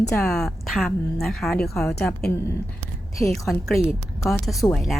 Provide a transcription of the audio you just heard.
จะทำนะคะ เดี๋ยวเขาจะเป็น เทคอนกรีตก็จะสวยแล้ว